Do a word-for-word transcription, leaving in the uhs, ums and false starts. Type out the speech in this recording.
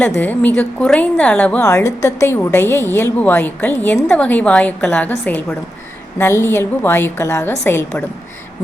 அல்லது மிக குறைந்த அளவு அழுத்தத்தை உடைய இயல்பு வாயுக்கள் எந்த வகை வாயுக்களாக செயல்படும்? நல்லியல்பு வாயுக்களாக செயல்படும்.